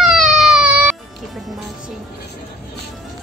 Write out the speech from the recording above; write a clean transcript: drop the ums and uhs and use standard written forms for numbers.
की बदमाशी।